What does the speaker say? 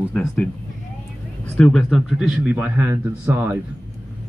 Nesting. Still best done traditionally by hand and scythe.